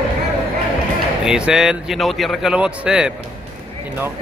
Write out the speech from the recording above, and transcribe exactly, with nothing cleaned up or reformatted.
Dice el Chino Gutiérrez que lo boxee, pero Chino.